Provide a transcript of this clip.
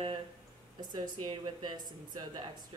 associated with this, and so the extra